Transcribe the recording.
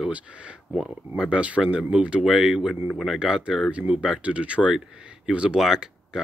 It was my best friend that moved away when I got there. He moved back to Detroit. He was a black guy.